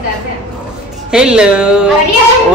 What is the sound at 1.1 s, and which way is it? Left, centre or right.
Speech, centre.